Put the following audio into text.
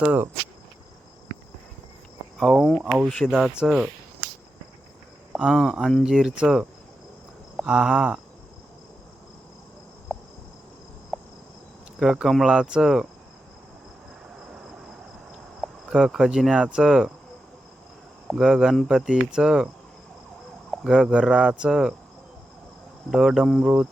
औ औषधाचं, अ अंजीरचं, आहा. क कमळाचं, ख खजिन्याचं, ग गणपतीचं, घ घराचं, ड डमरूचं.